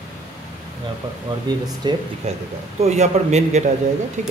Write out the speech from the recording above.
यहाँ पर और भी एक स्टेप दिखाई देगा। तो यहाँ पर मेन गेट आ जाएगा, ठीक है।